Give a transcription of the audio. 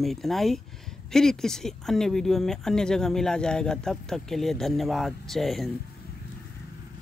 में इतना ही, फिर किसी अन्य वीडियो में अन्य जगह मिला जाएगा। तब तक के लिए धन्यवाद। जय हिंद।